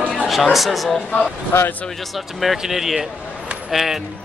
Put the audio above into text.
Sean Sizzle. Alright, so we just left American Idiot, and